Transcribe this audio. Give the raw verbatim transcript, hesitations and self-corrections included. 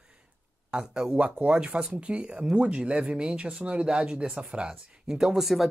A, o acorde faz com que mude levemente a sonoridade dessa frase. Então você vai